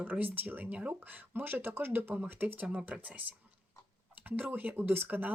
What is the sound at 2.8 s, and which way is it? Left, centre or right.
Speech, right.